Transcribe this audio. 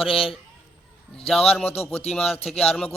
যাওয়ার মতো প্রতিমা থেকে আরম্ভ।